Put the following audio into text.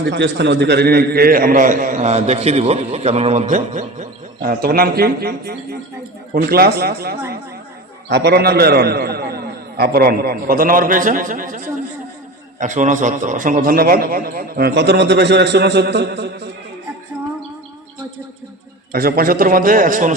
দ্বিতীয় স্থান অধিকারীকে আমরা দেখিয়ে দিব ক্যামেরার মধ্যে। তোমার নাম কি? কোন ক্লাস? আপারন না লোয়ারন? আপরন। কত নম্বর পেয়েছে? 169। অসংখ্য ধন্যবাদ। কতর মধ্যে পেয়েছে 169? 175 মধ্যে 100।